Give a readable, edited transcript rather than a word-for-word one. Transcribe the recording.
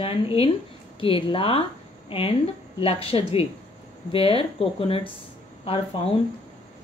In Kerala and Lakshadweep, where coconuts are found.